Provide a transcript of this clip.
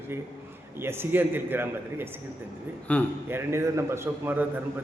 ಎಸ್ಗೆ ಅಂತ ಇಲ್ಲಿ ಗ್ರಾಮ ಅದ್ರಿ, ಎಸ್ಗೆ ಅಂತಂದ್ವಿ. ಎರಡನೇದು ನಮ್ಮ ಬಸವಕುಮಾರ ಧರ್ಮ.